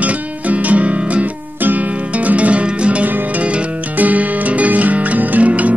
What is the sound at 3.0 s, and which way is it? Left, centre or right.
Music, right.